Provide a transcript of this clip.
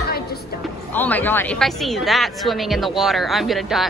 I just don't. Oh my god, if I see that swimming in the water, I'm gonna die.